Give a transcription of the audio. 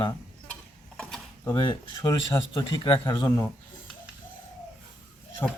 তবে শরীর স্বাস্থ্য ঠিক রাখার জন্য সব।